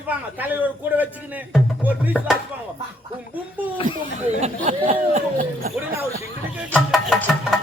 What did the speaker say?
வாங்க தலைவர் கூட வச்சுக்கின்னு ஒரு மியூசிக் வாசிப்பாங்க. பும் பும் பும் பும் பும் பும். உடனே அவர் டிங்கு டிங்கு டிங்கு.